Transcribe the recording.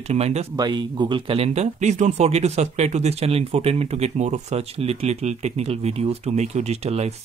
Reminders by Google Calendar. Please don't forget to subscribe to this channel Infotainment to get more of such little, little technical videos to make your digital life.